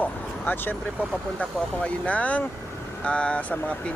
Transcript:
At syempre po, papunta po ako ngayon ng sa mga